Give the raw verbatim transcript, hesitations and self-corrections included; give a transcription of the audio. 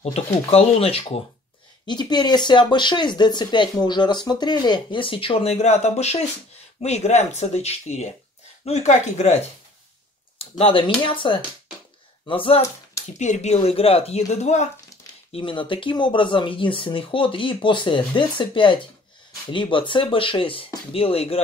Вот такую колоночку. И теперь, если а бэ шесть, дэ цэ пять мы уже рассмотрели. Если черные играют а бэ шесть, мы играем цэ дэ четыре. Ну и как играть? Надо меняться назад. Теперь белые играют е дэ два. Именно таким образом, единственный ход. И после дэ цэ пять, либо цэ бэ шесть, белые играют.